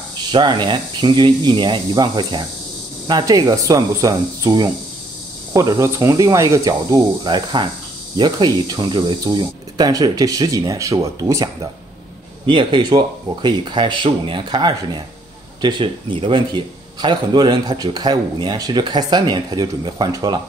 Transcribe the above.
12年平均一年1万块钱，那这个算不算租用？或者说从另外一个角度来看，也可以称之为租用。但是这十几年是我独享的。你也可以说我可以开15年、开20年，这是你的问题。还有很多人他只开5年，甚至开3年他就准备换车了。